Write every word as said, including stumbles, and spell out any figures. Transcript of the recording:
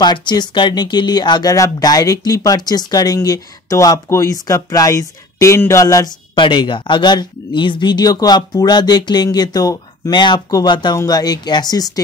Purchase करने के लिए अगर आप डायरेक्टली परचेस करेंगे तो आपको इसका price ten dollars पड़ेगा। अगर इस वीडियो को आप पूरा देख लेंगे तो मैं आपको बताऊंगा एक ऐसी।